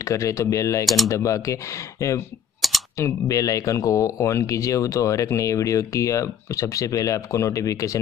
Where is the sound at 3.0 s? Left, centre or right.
Left.